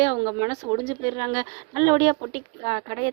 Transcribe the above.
அவங்க மனசு ஒடிஞ்சு போயிடுறாங்க. நல்லபடியாக பொட்டி கடையை.